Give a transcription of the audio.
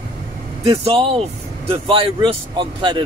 Dissolve the virus on planet.